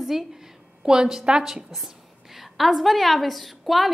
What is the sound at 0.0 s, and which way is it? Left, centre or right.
A woman's voice, centre.